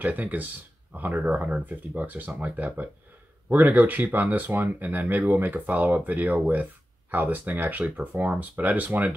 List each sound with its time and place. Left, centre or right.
0.0 s speech: right